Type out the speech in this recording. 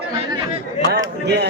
Dia.